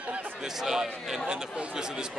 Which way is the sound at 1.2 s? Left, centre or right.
Right.